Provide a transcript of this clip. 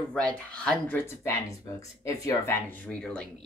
Read hundreds of fantasy books if you're a fantasy reader like me.